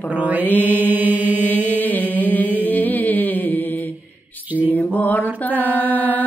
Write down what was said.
Πρωί στην πόρτα.